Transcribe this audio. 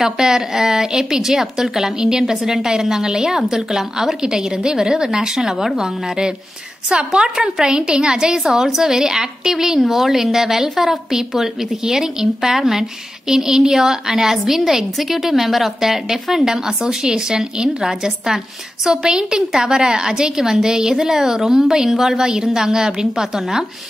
Doctor APJ Abdul Kalam, Indian பிரசிடென்ட்டாக இருந்தாங்க இல்லையா அப்துல் கலாம், அவர்கிட்ட இருந்து இவர் நேஷனல் அவார்டு வாங்கினாரு. So apart from painting, Ajay is also very actively involved in the welfare of people with hearing impairment in India and has been the executive member of the Deaf and Dumb Association in Rajasthan. So painting தவிர அஜய்க்கு வந்து எதில் ரொம்ப இன்வால்வாக இருந்தாங்க அப்படின்னு பார்த்தோம்னா,